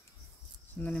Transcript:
Sundari.